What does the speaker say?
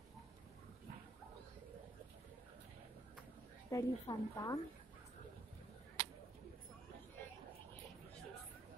Вдали фонтан.